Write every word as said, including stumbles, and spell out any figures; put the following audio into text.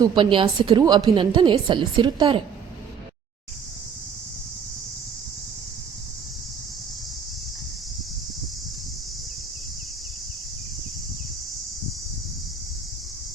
ಉಪನ್ಯಾಸಕರು ಅಭಿನಂದನೆ ಸಲ್ಲಿಸಿರುತ್ತಾರೆ.